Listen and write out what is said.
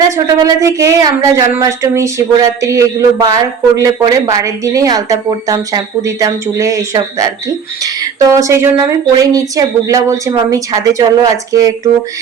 ছোটবেলা থেকে আমরা জন্মাষ্টমী, শিবরাত্রি এগুলো বার করলে পরে বারের দিনেই আলতা পরতাম, শ্যাম্পু দিতাম চুলে, এইসব আর কি। তো সেই জন্য আমি পরেই নিচ্ছি। আর বুবলা বলছে মাম্মি ছাদে চলো আজকে একটু।